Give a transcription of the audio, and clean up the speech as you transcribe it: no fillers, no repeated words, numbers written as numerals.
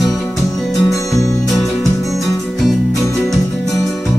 (no speech)